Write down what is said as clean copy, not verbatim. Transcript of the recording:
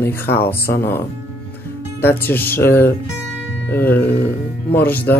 Haos, ono, da ćeš, moraš da